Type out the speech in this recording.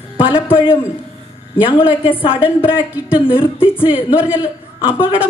പലപ്പോഴും ഞങ്ങളൊക്കെ sudden brake ഇട്ട് നിർത്തിച്ച് എന്ന് പറഞ്ഞാൽ അപകടം.